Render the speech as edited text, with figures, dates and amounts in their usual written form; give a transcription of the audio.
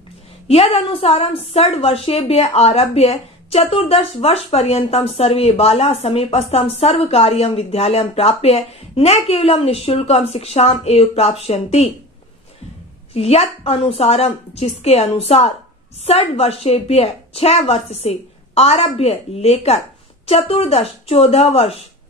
यद अनुसारं षड् वर्षेभ्य आरभ्य 14 वर्ष पर्यन्तं सर्वे बालाः समीपस्थं सर्वकार्यं विद्यालयं प्राप्य न केवलं निःशुल्कं शिक्षाम् एव प्राप्स्यन्ति। यत् अनुसारं जिसके अनुसार षड् वर्षेभ्य 6 वर्ष से आरभ्य लेकर 14 14 वर्ष।